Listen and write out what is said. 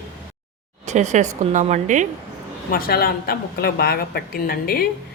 చేసేసుకుందామండి. మసాలా అంతా ముక్కలు బాగా పట్టిందండి.